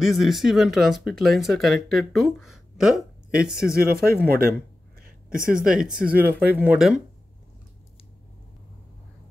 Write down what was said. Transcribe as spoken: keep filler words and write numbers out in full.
These receive and transmit lines are connected to the H C zero five modem. This is the H C zero five modem.